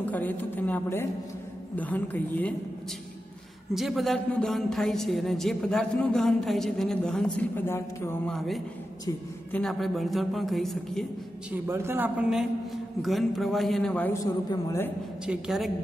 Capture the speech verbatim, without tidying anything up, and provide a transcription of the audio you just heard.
કરે તો તેને આપણે દહન કહીએ છીએ. જે પદાર્થનું દહન થાય છે અને જે પદાર્થનું દહન થાય છે તેને દહનશીલ પદાર્થ કહેવામાં આવે છે. તેને આપણે બળતણ પણ કહી શકીએ છીએ. બળતણ આપણને ઘન, પ્રવાહી અને વાયુ સ્વરૂપે મળે છે. ક્યારેક.